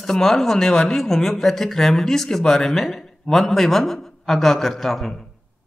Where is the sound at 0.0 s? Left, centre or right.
Centre.